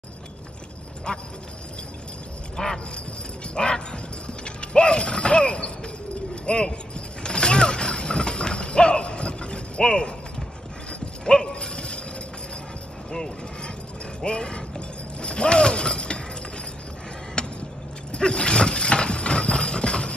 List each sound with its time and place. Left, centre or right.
1.1 s speech: left
2.5 s a sound: centre
3.5 s a sound: left
6.4 s speech: left
7.2 s mechanisms: left
10.9 s dog: left
14.2 s speech: left
17.4 s a sound: left
18.1 s horse: left